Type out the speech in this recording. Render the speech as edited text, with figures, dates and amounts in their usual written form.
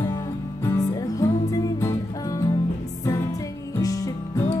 So holding on, someday you should go.